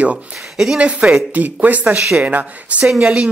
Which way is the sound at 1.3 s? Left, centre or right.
Right.